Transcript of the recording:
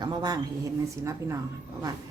ก็มาว่างให้เห็นจังซี่เนาะพี่น้องเพราะว่า